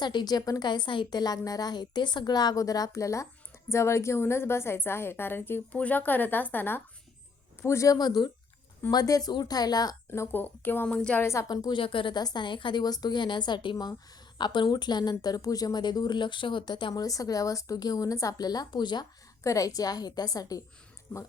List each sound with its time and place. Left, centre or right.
0.0 s a woman's voice: left
7.9 s a woman's voice: left
8.9 s speech: left
10.1 s a woman's voice: left
10.8 s a woman's voice: centre
11.2 s a woman's voice: left
11.4 s speech: left
12.1 s a woman's voice: left
15.2 s speech: left
19.4 s a woman's voice: left